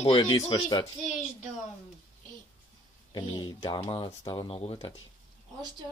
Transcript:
Боядисваш, тати. Изцеждам. Еми да, ама става много, бе, тати. Още.